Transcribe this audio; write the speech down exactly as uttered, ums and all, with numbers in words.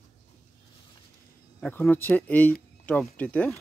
এখন হচ্ছে এই টবটিতে।